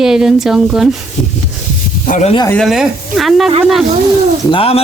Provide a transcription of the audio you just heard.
আইবেন Jong-un. আর না। না।